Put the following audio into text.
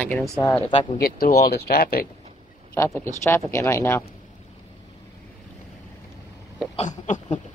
I get inside if I can get through all this traffic. Traffic is trafficking right now.